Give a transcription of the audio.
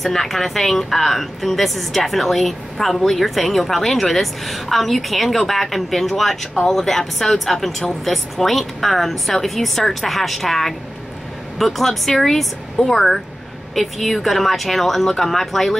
And that kind of thing, then this is definitely probably your thing. You'll probably enjoy this. You can go back and binge watch all of the episodes up until this point. So if you search the hashtag book club series, or if you go to my channel and look on my playlist,